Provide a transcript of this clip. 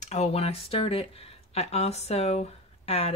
Oh, when I stirred it, I also added